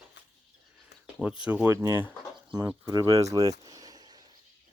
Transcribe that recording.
От сьогодні ми привезли.